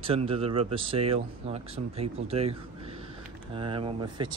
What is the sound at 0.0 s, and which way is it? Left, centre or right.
Speech, centre.